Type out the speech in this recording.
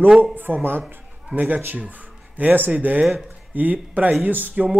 No formato negativo. Essa é a ideia e para isso que eu